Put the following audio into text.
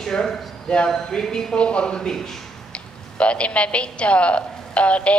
There are three people on the beach. But in my picture, there